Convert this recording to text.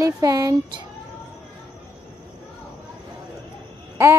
Elephant.